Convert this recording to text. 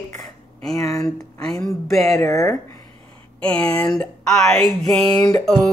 And I'm better. And I gained